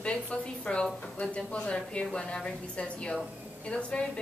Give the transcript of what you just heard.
Big fluffy fro with dimples that appear whenever he says yo. He looks very big.